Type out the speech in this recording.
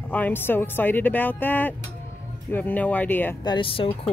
I'm so excited about that. You have no idea. That is so cool.